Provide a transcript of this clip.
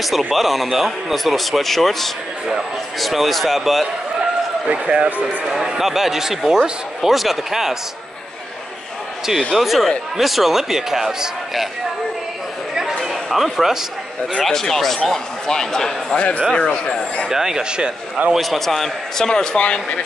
Nice little butt on them though. Those little sweat shorts. Yeah. Smelly's fat butt. Big calves and stuff. Not bad. You see Boris? Boris got the calves. Dude, those are Mr. Olympia calves. Yeah. I'm impressed. They're actually all swollen from flying too. I have zero calves. Yeah, I ain't got shit. I don't waste my time. Seminar's fine.